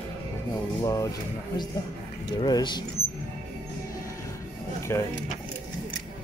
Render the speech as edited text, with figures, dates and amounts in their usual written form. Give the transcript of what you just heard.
There's no large in that, is there? There is. Okay.